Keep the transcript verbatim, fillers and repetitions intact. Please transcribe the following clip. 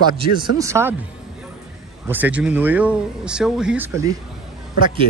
Quatro dias, você não sabe. Você diminui o, o seu risco ali. Pra quê?